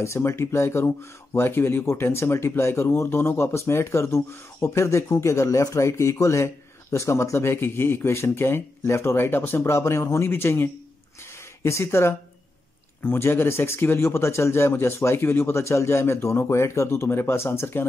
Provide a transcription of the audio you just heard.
से मल्टीप्लाई करूं, y की वैल्यू को 10 से मल्टीप्लाई करूं और दोनों को आपस में ऐड कर दूं और फिर देखूं कि अगर लेफ्ट राइट के इक्वल है तो इसका मतलब है कि ये इक्वेशन क्या है, लेफ्ट और राइट आपस में बराबर है और होनी भी चाहिए। इसी तरह मुझे अगर इस x की वैल्यू पता चल जाए, मुझे इस y की वैल्यू पता चल जाए, मैं दोनों को ऐड कर दूं तो मेरे पास आंसर क्या आना।